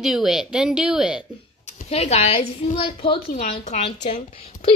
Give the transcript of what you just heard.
Do it, then do it. Hey guys, if you like Pokemon content, please.